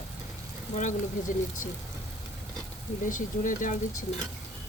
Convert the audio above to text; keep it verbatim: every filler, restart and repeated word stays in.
বড়াগুলো ভেজে নিচ্ছি, বেশি জোরে জাল দিচ্ছি না।